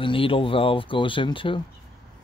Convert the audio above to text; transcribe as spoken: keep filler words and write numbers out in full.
The needle valve goes into.